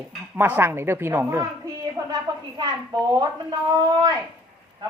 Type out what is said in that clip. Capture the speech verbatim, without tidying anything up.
มาสั่งได้เด้อพี่น้องเด้อ ทีเพิ่นว่าเพิ่นขี้ข้านโปดมันน้อย